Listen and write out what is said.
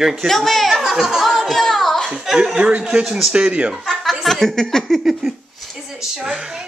You're in kitchen. No way! Oh no! You're in Kitchen Stadium. Is it short?